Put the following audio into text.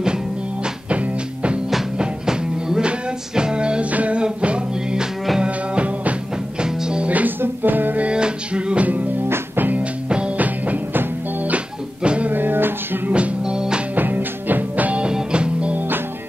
The red skies have brought me round to face the burning truth. The burning truth.